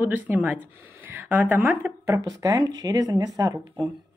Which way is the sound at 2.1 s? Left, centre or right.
Right.